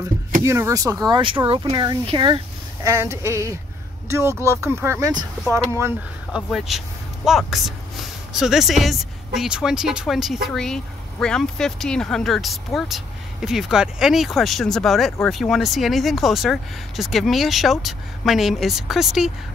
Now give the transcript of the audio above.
Universal garage door opener in here and a dual glove compartment, the bottom one of which locks. So this is the 2023 Ram 1500 Sport. If you've got any questions about it, or if you want to see anything closer, just give me a shout. My name is Christy.